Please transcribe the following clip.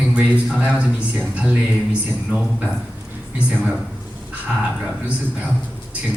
ลง Waves ครั้งแรกมันจะมีเสียงทะเล มีเสียงนกแบบ มีเสียงแบบหาดแบบรู้สึกแบบถึง